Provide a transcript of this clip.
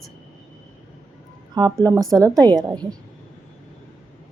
हा आपला मसाला तयार आहे.